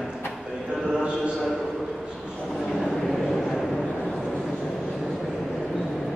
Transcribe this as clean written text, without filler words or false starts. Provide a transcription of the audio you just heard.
Benedicta Donatus.